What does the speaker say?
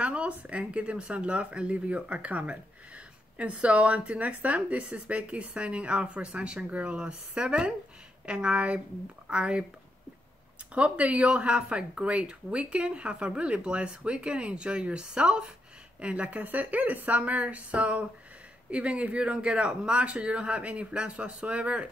Channels and give them some love and leave you a comment. And so until next time, this is Becky signing out for Sunshine Girl 7. And I hope that you all have a great weekend. Have a really blessed weekend. Enjoy yourself. And like I said, it is summer, so even if you don't get out much or you don't have any plans whatsoever,